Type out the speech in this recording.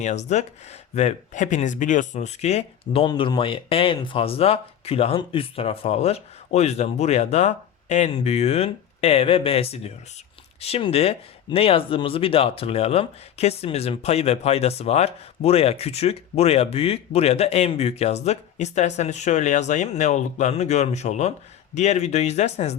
Yazdık ve hepiniz biliyorsunuz ki dondurmayı en fazla külahın üst tarafı alır. O yüzden buraya da en büyüğün E ve B'si diyoruz. Şimdi ne yazdığımızı bir daha hatırlayalım. Kesrimimizin payı ve paydası var. Buraya küçük, buraya büyük, buraya da en büyük yazdık. İsterseniz şöyle yazayım, ne olduklarını görmüş olun. Diğer videoyu izlerseniz.